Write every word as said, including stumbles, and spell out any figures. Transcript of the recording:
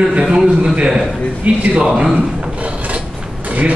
대통령 선거 때 있지도 않은.